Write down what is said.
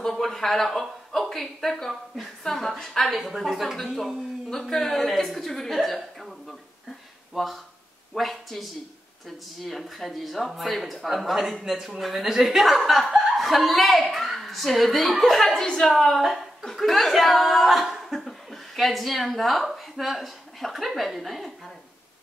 غضب الحالة. Ok, d'accord, ça marche, allez, prends soin de toi. Donc qu'est-ce que tu veux lui dire? كنغضب. واخ واحد تيجي تجي عند خديجة تصايب ضفارها. غادي تناتفو. المهم أنا جاية. خليك شهدي. خديجة. كوكا كتجي عندها وحده قريبه علينا ياك؟